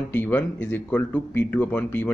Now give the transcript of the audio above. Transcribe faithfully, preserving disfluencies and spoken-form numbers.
T one is equal to P two upon P one.